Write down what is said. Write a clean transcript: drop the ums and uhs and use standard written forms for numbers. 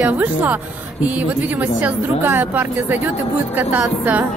Я вышла, и вот, видимо, сейчас другая партия зайдет и будет кататься.